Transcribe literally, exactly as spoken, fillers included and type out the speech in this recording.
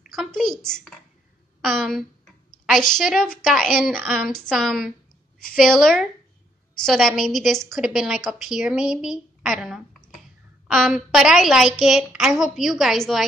Complete. Um, I should have gotten, um, some filler so that maybe this could have been like a pier maybe. I don't know. Um, but I like it. I hope you guys like